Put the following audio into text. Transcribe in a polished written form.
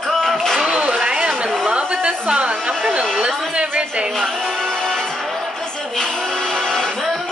Dude, I am in love with this song. I'm gonna listen to it every day. Wow.